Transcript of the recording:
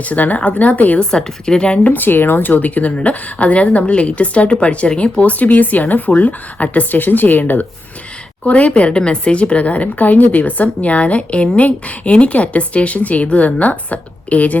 വെച്ചതാണ്. അതിനകത്ത് ഏത് സർട്ടിഫിക്കറ്റ് രണ്ടും ചെയ്യണമെന്ന് ചോദിക്കുന്നുണ്ട്. അതിനകത്ത് നമ്മൾ ലേറ്റസ്റ്റ് ആയിട്ട് പഠിച്ചിറങ്ങിയ പോസ്റ്റ് BSc ആണ് ഫുൾ അറ്റസ്റ്റേഷൻ ചെയ്യേണ്ടത്. കുറേ പേരുടെ മെസ്സേജ് പ്രകാരം കഴിഞ്ഞ ദിവസം ഞാൻ എനിക്ക് അറ്റസ്റ്റേഷൻ ചെയ്തു തന്ന ഏജൻസി.